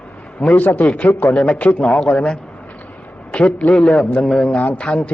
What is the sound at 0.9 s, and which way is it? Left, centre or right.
Speech, left.